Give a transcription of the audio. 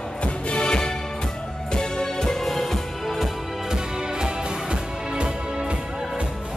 (no speech)